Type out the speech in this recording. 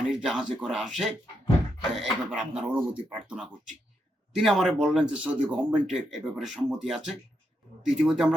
পানির জাহাজে করে আসে, এ ব্যাপারে আপনার অনুমতি প্রার্থনা করছি। তিনি আমারে বললেন যে সৌদি গভর্নমেন্টের এ ব্যাপারে সম্মতি আছে। ইতিমধ্যে আমরা